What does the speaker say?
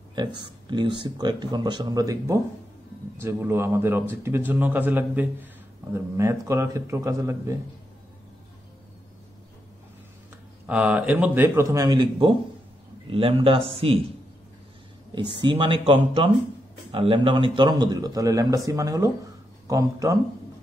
Exclusive কয়েকটি conversion আমরা দেখব, যেগুলো আমাদের অবজেক্টিভের জন্য কাজে লাগবে, আমাদের ম্যাথ করার ক্ষেত্রেও কাজে লাগবে। এর মধ্যে প্রথমে আমি লিখব ল্যামডা সি। এই সি মানে কম্পটন আর ল্যামডা মানে তরঙ্গ দৈর্ঘ্য। তাহলে ল্যামডা সি মানে হলো কম্পটন।